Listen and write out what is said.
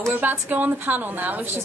We're about to go on the panel now. We've just